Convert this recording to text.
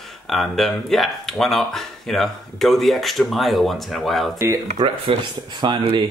And yeah, why not, you know, go the extra mile once in a while. The breakfast finally